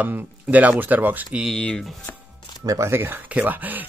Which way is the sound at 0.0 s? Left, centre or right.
Right.